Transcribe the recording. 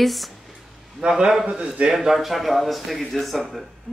Now whoever put this damn dark chocolate on this cookie did something.